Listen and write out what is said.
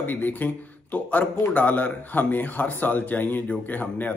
भी देखें तो अरबों डॉलर हमें हर साल चाहिए जो कि हमने।